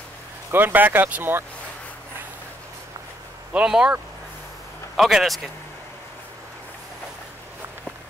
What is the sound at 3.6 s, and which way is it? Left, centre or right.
Speech, centre.